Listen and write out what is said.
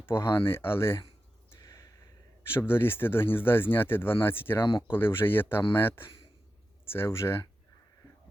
Поганий, але щоб долізти до гнізда, зняти 12 рамок, коли вже є там мед, це вже.